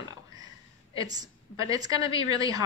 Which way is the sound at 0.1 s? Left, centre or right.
Centre.